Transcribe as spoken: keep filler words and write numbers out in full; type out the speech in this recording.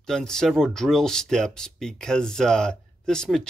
Done several drill steps because uh, this material